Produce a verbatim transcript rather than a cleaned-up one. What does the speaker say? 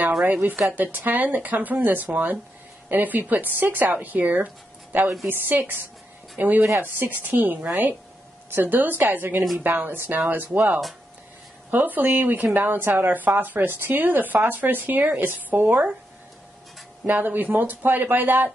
Now, right, we've got the ten that come from this one, and if we put six out here, that would be six, and we would have sixteen, right? So those guys are gonna be balanced now as well. Hopefully we can balance out our phosphorus too. The phosphorus here is four. Now that we've multiplied it by that,